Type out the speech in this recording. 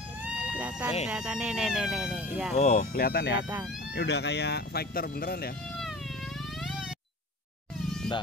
Kelihatan, kelihatan nih, nih, nih, nih, nih. Ya. Oh, kelihatan ya? Kelihatan. Ini udah kayak fighter beneran ya. Bentar.